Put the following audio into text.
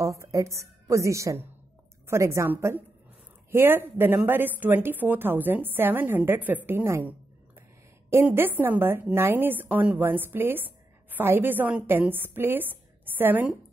Of its position. For example, here the number is 24,759. In this number, 9 is on ones place, 5 is on tens place, 7